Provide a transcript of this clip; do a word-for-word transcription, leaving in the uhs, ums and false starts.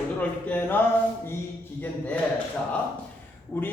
여덟 개는 이 기계인데, 자, 우리.